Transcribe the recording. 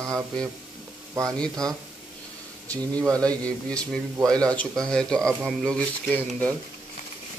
यहाँ पे पानी था चीनी वाला, ये भी इसमें भी बॉयल आ चुका है। तो अब हम लोग इसके अंदर।